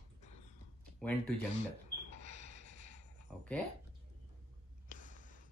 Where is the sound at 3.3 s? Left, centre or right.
Centre.